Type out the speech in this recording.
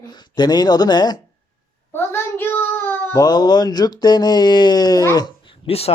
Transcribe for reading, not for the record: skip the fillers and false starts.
Deneyin adı ne? Baloncuk. Baloncuk deneyi. Bir saniye.